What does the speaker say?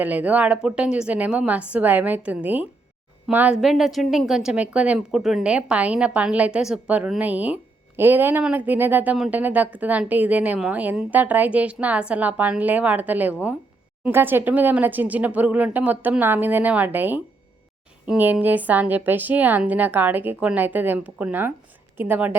లేదు. ఆడ పుట్టని చూస్తేనేమో మస్తు భయం అవుతుంది. మా హస్బెండ్ వచ్చుంటే ఇంకొంచెం ఎక్కువ తెంపుకుంటుండే. పైన పండ్లు అయితే సూపర్ ఉన్నాయి. ఏదైనా మనకు తినేదత్తం ఉంటేనే దక్కుతుంది అంటే ఇదేనేమో. ఎంత ట్రై చేసినా అసలు ఆ పండ్లే వాడతలేవు. ఇంకా చెట్టు మీద ఏమైనా చిన్న చిన్న పురుగులు ఉంటే మొత్తం నా మీదనే పడ్డాయి. ఇంకేం చేస్తా అని చెప్పేసి అందిన కాడికి కొన్ని అయితే తెంపుకున్నా. కింద పడ్డ.